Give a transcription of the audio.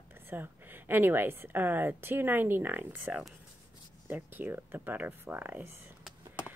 So anyways, $2.99. So they're cute, the butterflies.